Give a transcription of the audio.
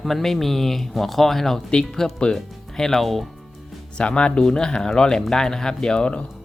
มันไม่มีหัวข้อให้เราติ๊กเพื่อเปิดให้เรา สามารถดูเนื้อหาล่อแหลมได้นะครับ เดี๋ยว